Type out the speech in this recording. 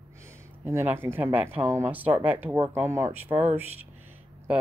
And then I can come back home. I start back to work on March 1st.